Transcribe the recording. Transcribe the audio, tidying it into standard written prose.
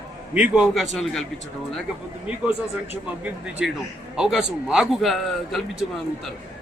మీకు అవకాశాలు కల్పించడం, లేకపోతే మీకోసం సంక్షేమ అభివృద్ధి చేయడం అవకాశం మాకు కల్పించమని అడుగుతారు.